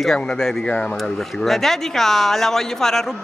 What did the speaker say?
Una dedica magari particolare? La dedica la voglio fare a Roberto.